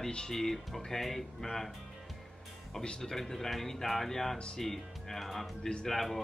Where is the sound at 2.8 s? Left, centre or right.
Left.